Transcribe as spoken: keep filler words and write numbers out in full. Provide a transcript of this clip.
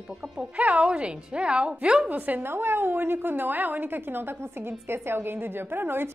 Pouco a pouco. Real, gente, real. Viu? Você não é o único, não é a única que não tá conseguindo esquecer alguém do dia pra noite.